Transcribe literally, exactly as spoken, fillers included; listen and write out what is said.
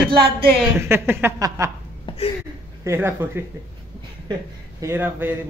लाद दे. हेरा फेरी, हेरा फेरी.